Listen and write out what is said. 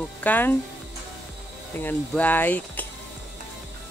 Dengan baik.